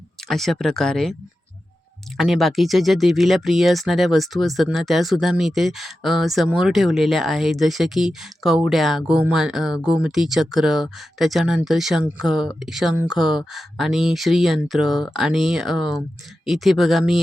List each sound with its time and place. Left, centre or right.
0.3 s speech: centre
2.1 s speech: centre